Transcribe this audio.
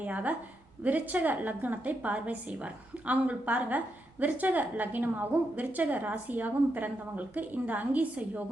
விருச்சக லக்னத்தை பார்வை செய்வார். அவங்களுக்கு பாருங்க, விருச்சக லக்னமாகவும் விருச்சக ராசியாகவும் பிறந்தவங்களுக்கு இந்த அங்கீச யோகம்.